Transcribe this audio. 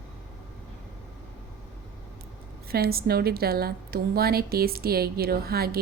Friends, ನೋಡಿದ್ರಲ್ಲ, ತುಂಬಾ ಟೇಸ್ಟಿಯಾಗಿರೋ ಹಾಗೆ.